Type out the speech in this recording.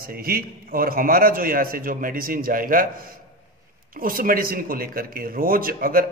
से ही। और हमारा जो यहाँ से जो मेडिसिन जाएगा उस मेडिसिन को लेकर के रोज अगर